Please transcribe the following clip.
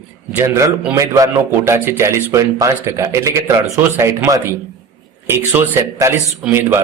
General ઉમેદવારનો quota છે 40.5%, એટલે કે 360માંથી 147 ઉમેદવારો.